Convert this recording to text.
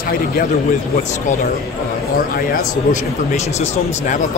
Tie together with what's called our RIS, the Roche Information Systems, Navify.